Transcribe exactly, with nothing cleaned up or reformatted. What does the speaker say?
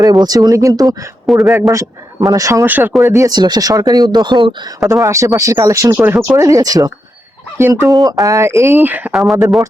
বলছি, উনি কিন্তু পূর্বে একবার মানে সংস্কার করে দিয়েছিল, সে সরকারি উদ্যোগ হোক অথবা আশেপাশের কালেকশন করে হোক করে দিয়েছিল। কিন্তু আহ, এই আমাদের।